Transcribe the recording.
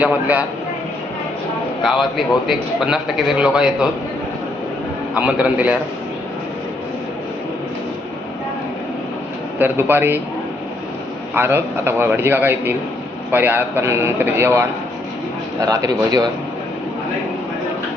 त्यामधल्या गावातली बहुतेक 50% तरी लोक येतात आमंत्रण दिल्यावर. तर दुपारी आरत, आता भटजी काका येतील. दुपारी आरत करण्यानंतर जेवण, रात्री भजन.